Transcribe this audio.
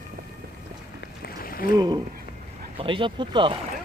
오, 많이 잡혔다.